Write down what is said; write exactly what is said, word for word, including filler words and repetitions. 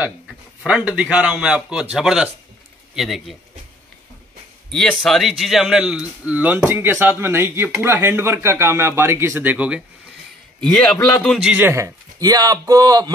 Front दिखा रहा हूं मैं आपको जबरदस्त। ये देखिए, ये सारी चीजें हमने लॉन्चिंग के साथ में नहीं की, पूरा हैंडवर्क का काम है, आप बारीकी से देखोगे। ये अफलातून चीजें हैं, ये आपको।